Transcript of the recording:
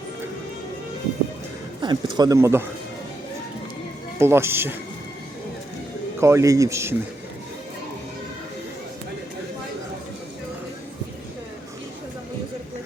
А підходимо до площі Коліївщини.